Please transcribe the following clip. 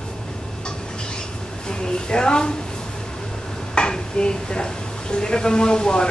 There you go. I did a little bit more water.